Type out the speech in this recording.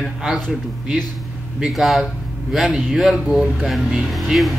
Also to peace, because when your goal can be achieved.